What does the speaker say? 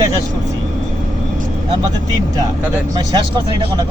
শেষ করছি, এখন বাজে 3টা। মানে শেষ করছেন এটা কোনো।